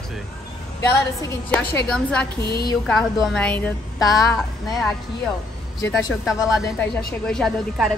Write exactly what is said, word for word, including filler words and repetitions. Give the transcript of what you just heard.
Galera, é o seguinte, já chegamos aqui e o carro do homem ainda tá, né, aqui, ó. A gente achou que tava lá dentro, aí já chegou e já deu de cara.